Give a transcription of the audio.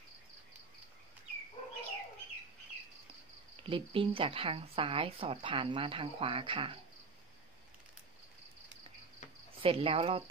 ริบบิ้นจากทางซ้ายสอดผ่านมาทางขวาค่ะ เสร็จแล้วเรา